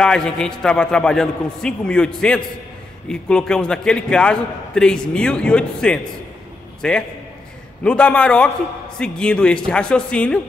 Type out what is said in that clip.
Que a gente estava trabalhando com 5.800 e colocamos naquele caso 3.800, certo? No da Amarok, seguindo este raciocínio,